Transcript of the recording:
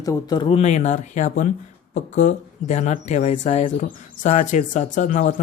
उत्तर ऋण येणार, हे आपण पक्क ध्यानात ठेवायचं आहे. 6/7चा.